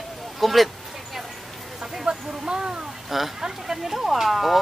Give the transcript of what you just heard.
Komplit. Tapi buat guru mah Hah? Kan cekernya doang.